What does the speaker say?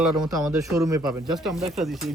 মতো আমাদের শোরুমে পাবেন। জাস্ট আমরা একটা দিচ্ছি।